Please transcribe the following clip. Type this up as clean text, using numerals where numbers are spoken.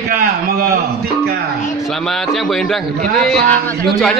Monggo. Tiga. Selamat siang, Bu Endang. Ini tujuannya